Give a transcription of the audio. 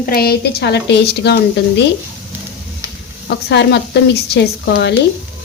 Fry అయితే చాలా టేస్ట్గా ఉంటుంది. ఒకసారి మొత్తం మిక్స్ చేసుకోవాలి.